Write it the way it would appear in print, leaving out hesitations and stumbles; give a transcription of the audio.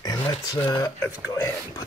And let's go ahead and put